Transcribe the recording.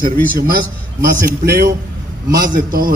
Servicio más, más empleo, más de todo.